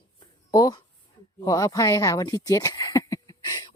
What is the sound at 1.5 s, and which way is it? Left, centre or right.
Speech, centre.